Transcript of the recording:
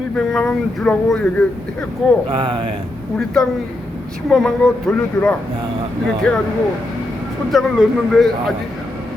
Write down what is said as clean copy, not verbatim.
200만 원 주라고 얘기했고 아, 예. 우리 땅 침범한 거 돌려주라 이렇게 해가지고 소장을 넣었는데 아직.